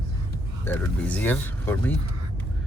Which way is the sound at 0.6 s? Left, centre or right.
Centre.